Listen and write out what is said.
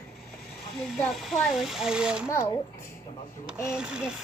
The car with a remote, and he just